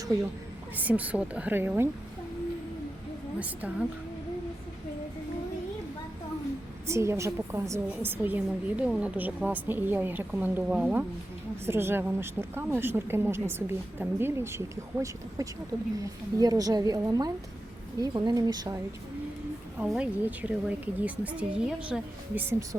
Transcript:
700 гривень. Ось так. Ці я вже показувала у своєму відео, вони дуже класні, і я їх рекомендувала. З рожевими шнурками. Шнурки можна собі там білі чи які хочете. Хоча тут є рожевий елемент і вони не мішають. Але є черевики, дійсності є вже 800.